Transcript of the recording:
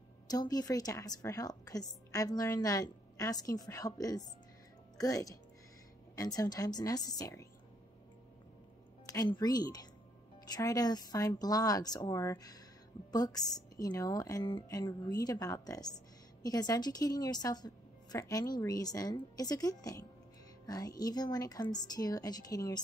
Don't be afraid to ask for help, because I've learned that asking for help is good and sometimes necessary. And read. Try to find blogs or books, and read about this, because educating yourself for any reason is a good thing. Even when it comes to educating yourself.